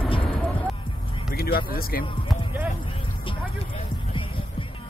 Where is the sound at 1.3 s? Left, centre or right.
Left.